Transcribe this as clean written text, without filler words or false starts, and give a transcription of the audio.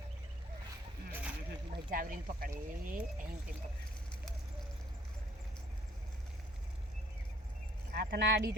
બસ જાવરીને પકડે, એમ તેમ પકડે, હાથ ના અડી.